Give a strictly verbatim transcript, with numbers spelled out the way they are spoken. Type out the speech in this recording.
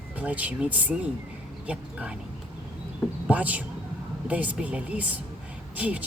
Плечі міцні, як камінь. Бачу, десь біля лісу дівчина.